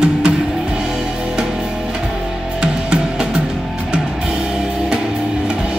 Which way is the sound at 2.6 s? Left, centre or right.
Right.